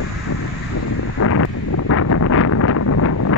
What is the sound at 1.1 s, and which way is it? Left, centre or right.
Wind noise, left.